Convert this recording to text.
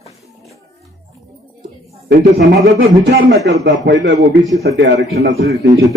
त्यांच्या समाजाचा विचार न करता पहिलं ओबीसी साठी आरक्षणासाठी 300.